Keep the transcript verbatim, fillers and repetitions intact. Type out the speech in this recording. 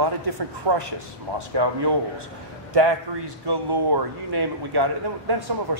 Lot of different crushes, Moscow Mules, Daiquiris galore, you name it, we got it. And then, then some of our